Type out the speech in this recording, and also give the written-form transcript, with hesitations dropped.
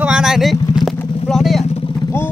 ក៏បានដែរនេះប្លុកនេះ។